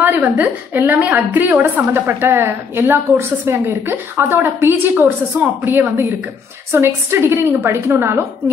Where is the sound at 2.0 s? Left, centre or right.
Right.